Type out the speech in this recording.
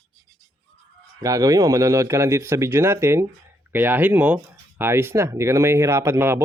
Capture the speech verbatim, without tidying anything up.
Gagawin mo, manonood ka lang dito sa video natin, gayahin mo, ayos na. Hindi ka na mahihirapan mga boss.